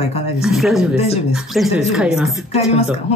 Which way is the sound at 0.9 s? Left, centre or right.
Centre.